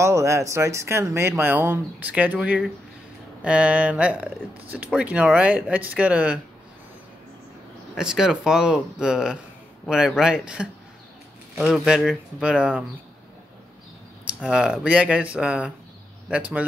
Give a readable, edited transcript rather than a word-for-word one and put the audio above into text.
Follow that. So I just kind of made my own schedule here, and it's working all right. I just gotta follow what I write a little better. But yeah, guys, that's my